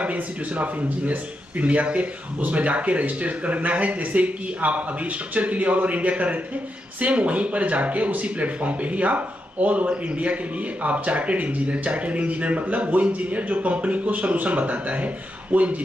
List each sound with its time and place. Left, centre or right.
0.0 s speech: right